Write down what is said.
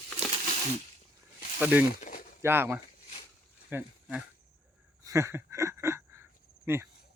ก็ดึง ยากมา เพื่อนนะ นี่